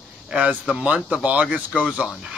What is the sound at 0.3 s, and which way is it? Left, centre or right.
Speech, centre.